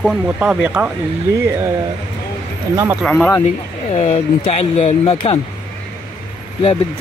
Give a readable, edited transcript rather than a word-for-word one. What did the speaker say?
تكون مطابقة للنمط العمراني نتاع المكان. لابد.